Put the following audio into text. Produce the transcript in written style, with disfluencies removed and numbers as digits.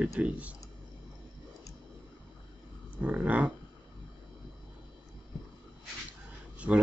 Voilà. Voilà.